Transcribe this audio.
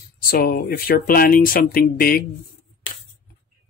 So if you're planning something big,